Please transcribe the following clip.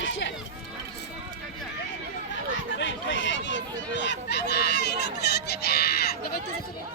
Давайте.